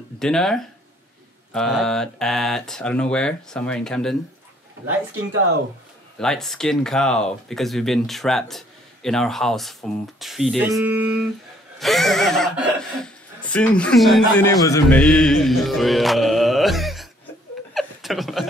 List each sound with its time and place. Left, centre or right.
0.2 s speech: centre
6.1 s speech: centre
14.5 s music: centre
17.7 s chuckle: centre